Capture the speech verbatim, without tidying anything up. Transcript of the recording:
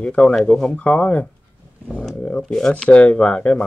Cái câu này cũng không khó nha. Góc giữa ét xê và cái mặt.